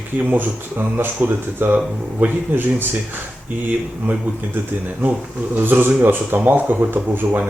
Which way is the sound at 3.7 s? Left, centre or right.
Right.